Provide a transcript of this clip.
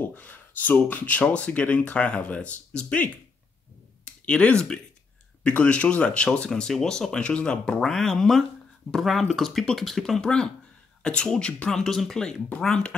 So Chelsea getting Kai Havertz is big. It is big because it shows that Chelsea can say what's up, and it shows that Bram, because people keep sleeping on Bram. I told you Bram doesn't play. Bram,